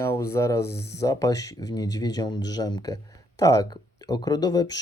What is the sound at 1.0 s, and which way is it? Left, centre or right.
Speech, centre.